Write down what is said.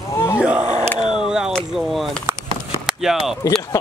Yo, that was the one. Yo. Yo.